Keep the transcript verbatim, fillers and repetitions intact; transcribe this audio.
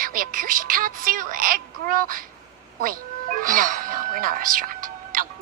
We have kushikatsu, egg roll. Wait, no, no, we're not a restaurant. Oh,